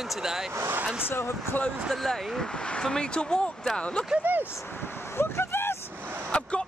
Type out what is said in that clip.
Today, and so have closed the lane for me to walk down. Look at this! Look at this! I've got